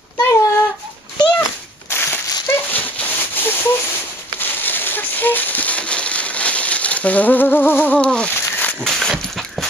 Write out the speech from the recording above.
Nyla! Here! What's this? What's this? Oh.